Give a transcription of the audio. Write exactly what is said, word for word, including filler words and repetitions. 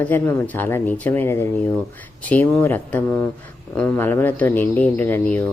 చర్మము చాలా నీచమైనదనియు, చీము రక్తము మలములతో నిండి ఉండుననియు.